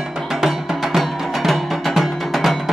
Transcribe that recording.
(no speech)